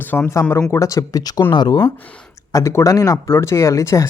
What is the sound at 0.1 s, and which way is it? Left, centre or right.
Speech, centre.